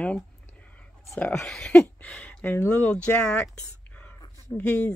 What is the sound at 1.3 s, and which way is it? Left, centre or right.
Speech, centre.